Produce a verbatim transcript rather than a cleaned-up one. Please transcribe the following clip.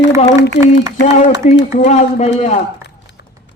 भाऊंची इच्छा होती, सुहास भैया.